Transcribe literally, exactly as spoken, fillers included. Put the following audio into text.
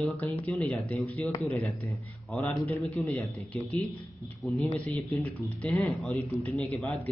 जगह कहीं क्यों नहीं जाते हैं, उसी जगह क्यों रह जाते हैं और ऑर्बिटल में क्यों नहीं जाते हैं? क्योंकि उन्हीं में से ये पिंड टूटते हैं और ये टूटने के बाद।